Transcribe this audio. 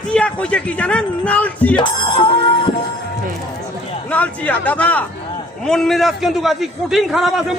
Chia কইছে কি জানেন? নালচিয়া, নালচিয়া। দাদা, মন মেজাজ কিন্তু আজি কঠিন খারাপ আছে।